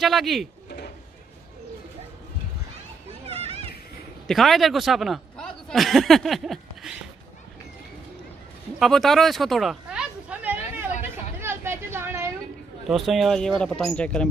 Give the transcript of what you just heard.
चला की दिखा इधर गुस्सा अपना। अब उतारो इसको थोड़ा। दोस्तों यार ये वाला पतंग चेक करें।